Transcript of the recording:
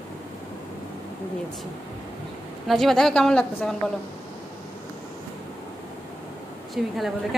দিয়েছি। নাজিমা দেখো কেমন লাগতেছে এখন বলো। সিমি খালা বলে।